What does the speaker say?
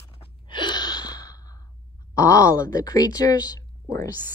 All of the creatures were